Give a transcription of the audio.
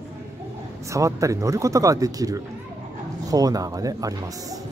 触ったり乗ることができるコーナーがね、あります。